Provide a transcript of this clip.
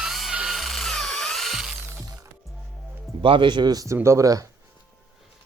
Bawię się już z tym dobre.